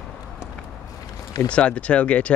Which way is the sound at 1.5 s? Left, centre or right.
Centre.